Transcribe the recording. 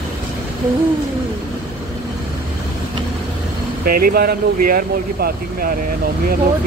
पहली बार हम लोग VR mall की पार्किंग में आ रहे हैं। नॉर्मली हम लोग।